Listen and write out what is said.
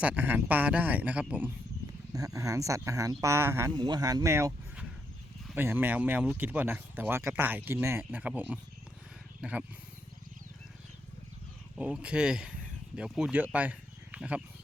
สัตว์อาหารปลาได้นะครับผม นะฮะอาหารสัตว์อาหารปลาอาหารหมูอาหารแมว ไม่ใช่แมวแมวไม่รู้กินเปล่านะแต่ว่ากระต่ายกินแน่นะครับผม นะครับ โอเค เดี๋ยวพูดเยอะไปนะครับ